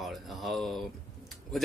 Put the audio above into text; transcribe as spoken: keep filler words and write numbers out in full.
了，然后。